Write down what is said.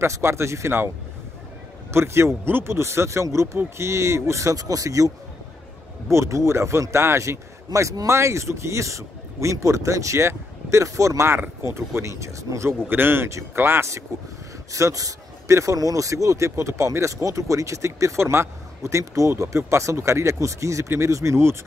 Para as quartas de final. Porque o grupo do Santos é um grupo que o Santos conseguiu gordura, vantagem, mas mais do que isso, o importante é performar contra o Corinthians. Num jogo grande, clássico, o Santos performou no segundo tempo contra o Palmeiras, contra o Corinthians tem que performar o tempo todo. A preocupação do Carille é com os 15 primeiros minutos.